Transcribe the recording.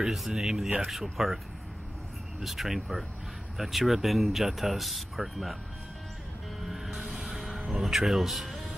Here is the name of the actual park, this train park. Táchira Benjatas Park map. All the trails.